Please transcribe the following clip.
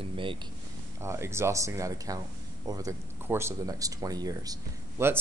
Make exhausting that account over the course of the next 20 years. Let's